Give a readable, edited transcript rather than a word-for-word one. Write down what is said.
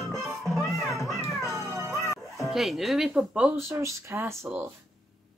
Okej, nu är vi på Bowser's Castle.